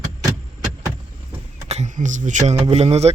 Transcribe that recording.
Звичайно, блін, не так.